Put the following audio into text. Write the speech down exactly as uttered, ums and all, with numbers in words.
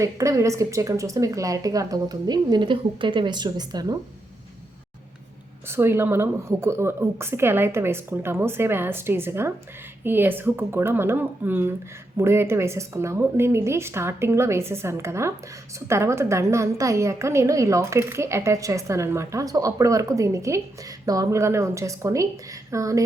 ఎక్కడ video skip చేయకుండా చూస్తే మీకు క్లారిటీగా అర్థమవుతుంది. నేనైతే హుక్ అయితే వేసి చూపిస్తాను. సో ఇలా మనం హుక్ హుక్స్కి ఎలా అయితే వేసుకుంటామో సేమ్ యాజ్ టీజ్గా ఈ ఎస్ హుక్ కూడా మనం ముడి అయితే వేసేసుకున్నాము. నేను ఇది స్టార్టింగ్లో వేసేసాను కదా, సో తర్వాత దండ అంతా అయ్యాక నేను ఈ లాకెట్కి అటాచ్ చేస్తాను అనమాట. సో అప్పటి వరకు దీనికి నార్మల్గానే ఉంచేసుకొని నేను.